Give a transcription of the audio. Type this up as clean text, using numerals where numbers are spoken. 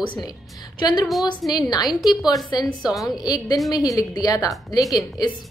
चंद्र बोस ने 90% सॉन्ग एक दिन में ही लिख दिया था, लेकिन इस